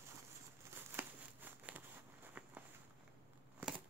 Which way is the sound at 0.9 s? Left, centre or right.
Centre.